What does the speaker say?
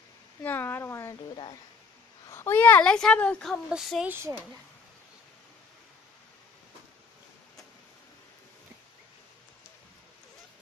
No, I don't want to do that. Oh yeah, let's have a conversation.